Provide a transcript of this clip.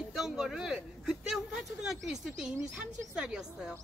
있던 거를 그때 홍파초등학교 있을 때 이미 30살이었어요.